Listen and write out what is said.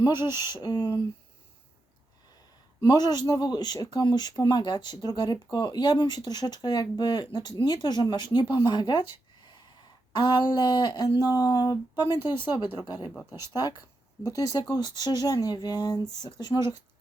Możesz znowu komuś pomagać, droga rybko. Ja bym się troszeczkę jakby, znaczy nie to, że masz nie pomagać, ale no pamiętaj o sobie, droga rybo, też, tak? Bo to jest jako ostrzeżenie, więc ktoś może